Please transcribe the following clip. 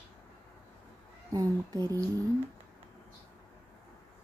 આમ કરીને.